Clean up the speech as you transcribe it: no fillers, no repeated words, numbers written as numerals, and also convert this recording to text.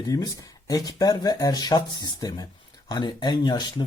Dediğimiz ekber ve erşat sistemi. Hani en yaşlı.